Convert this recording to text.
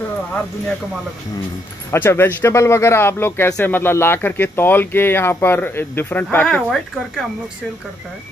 हर दुनिया को मालूम है। अच्छा, वेजिटेबल वगैरह आप लोग कैसे मतलब ला करके तौल के यहाँ पर different packet white करके हम लोग सेल करता है।